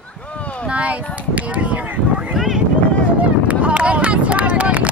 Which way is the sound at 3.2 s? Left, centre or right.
Right.